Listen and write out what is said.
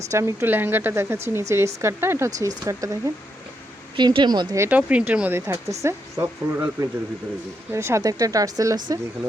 আমি একটু লেহেঙ্গাটা দেখাচ্ছি, নিচের স্কার্টটা, এটা হচ্ছে স্কার্টটা দেখেন প্রিন্টের মধ্যে, এটাও প্রিন্টের মধ্যেই থাকতেছে। সব ফ্লোরাল প্রিন্টের ভিতরে। এর সাথে একটা টার্সেল আছে। এখানে।